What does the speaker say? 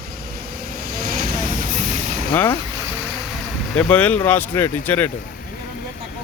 70,000 last rate, ఇచ్చే rate.